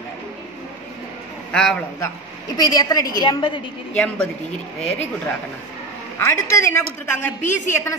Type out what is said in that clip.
அவ்வளவுதான். இப்போ இது எத்தனை degree? 80 degree. 80 degree. Very good ராகண்ணா. அடுத்தது என்ன கொடுத்துருக்காங்க? பிசி எத்தனை?